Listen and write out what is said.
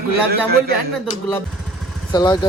गुलाबजामुन बी आहे नंतर गुलाब. चला.